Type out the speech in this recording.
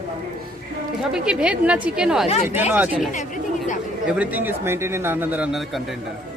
সবই কি ভেজ না চিকেনও আছে? চিকেনও আছে। Everything is available. Everything is maintained in another container.